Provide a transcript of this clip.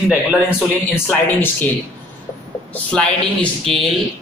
Regular insulin in sliding scale. Sliding scale.